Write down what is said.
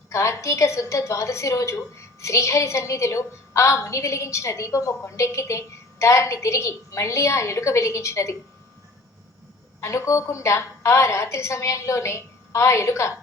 కార్తీక శుద్ధ ద్వాదశి రోజు శ్రీహరి సన్నిధిలో ఆ ముని వెలిగించిన దీపము కొండెక్కితే దాన్ని తిరిగి మళ్ళీ ఆ ఎలుక వెలిగించినది. అనుకోకుండా ఆ రాత్రి సమయంలోనే ఆ ఎలుక.